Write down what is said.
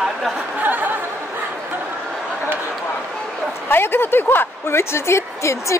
还要跟他对话，我以为直接点击。